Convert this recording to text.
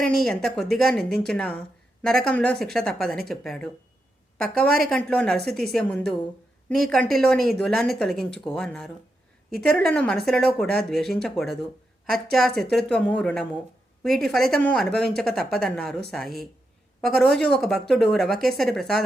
ఎంత కొద్దిగా నిందించినా నరకంలో శిక్ష తప్పదని చెప్పాడు. పక్కవారి కంట్లో నలుసు తీసే ముందు నీ కంటిలోని దూలాన్ని తొలగించుకో అన్నారు. ఇతరులను మనసులలో కూడా ద్వేషించకూడదు. హత్య, శత్రుత్వము, రుణము వీటి ఫలితము అనుభవించక తప్పదన్నారు సాయి. ఒకరోజు ఒక భక్తుడు రవకేసరి ప్రసాదం.